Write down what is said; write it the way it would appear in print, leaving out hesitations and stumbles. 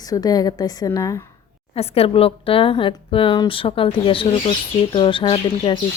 কিছু দেখা গেছে না। আজকের ব্লগটা একদম সকাল থেকে শুরু করছি, তো সারাদিন কি।